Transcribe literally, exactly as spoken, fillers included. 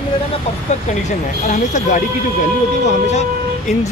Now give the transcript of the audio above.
ना perfect condition है। और हमेशा गाड़ी की जो वैल्यू होती है वो हमेशा इंजन।